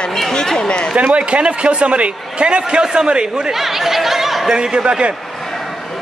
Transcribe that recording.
He came in. Then wait, Kenneth killed somebody. Kenneth killed somebody. Who did? Then you get back in.